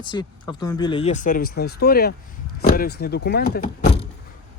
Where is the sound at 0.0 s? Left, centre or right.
Centre.